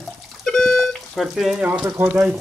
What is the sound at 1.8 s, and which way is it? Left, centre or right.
Speech, right.